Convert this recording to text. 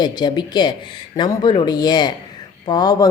ஜபிக்க நம்மளுடைய பாவ.